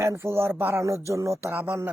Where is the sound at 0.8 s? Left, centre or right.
Right.